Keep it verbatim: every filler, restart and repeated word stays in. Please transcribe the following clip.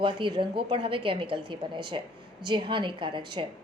હોવાથી રંગો પણ હવે કેમિકલથી બને છે, જે હાનિકારક છે.